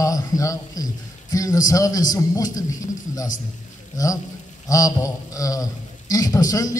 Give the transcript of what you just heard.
Ja, okay, fehlender Service und musste mich impfen lassen. Ja, aber ich persönlich.